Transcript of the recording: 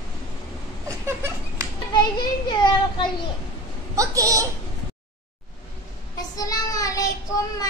Okay. Assalamualaikum.